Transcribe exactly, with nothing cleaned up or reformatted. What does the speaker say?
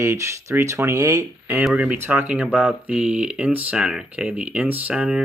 Page three twenty-eight, and we're gonna be talking about the incenter. Okay, the incenter.